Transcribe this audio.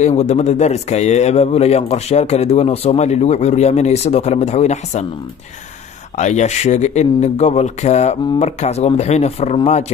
In wadamada dariska ay abaabulayaan qorshayaal kala duwan oo Soomaaliya lagu curyaaminayo. Sidoo kale Madaxweyne Xasan ayaa sheegay in gobolka markaas waa Madaxweyne Farmaajo.